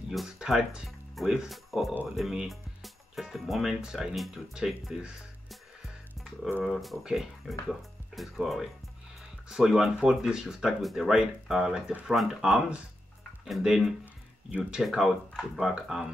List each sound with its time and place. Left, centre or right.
0.4 s speech: centre
0.8 s speech: centre
6.6 s speech: centre